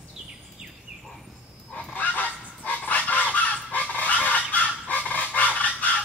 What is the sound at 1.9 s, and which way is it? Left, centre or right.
Goose, left.